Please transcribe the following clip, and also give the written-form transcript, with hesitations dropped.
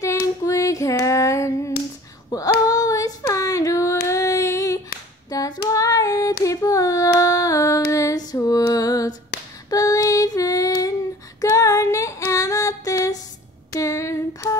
Think we can't, we'll always find a way. That's why people love this world. Believe in garnet amethyst and.